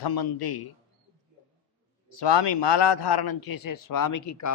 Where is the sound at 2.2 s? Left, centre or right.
Left.